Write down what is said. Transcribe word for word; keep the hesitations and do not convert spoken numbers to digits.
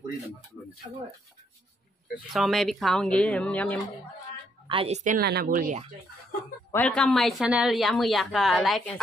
So मैं भी खाऊंगी। यम यम यम। आज स्टैंड लाना भूल गया। Welcome my channel Yamu Yaka, like and.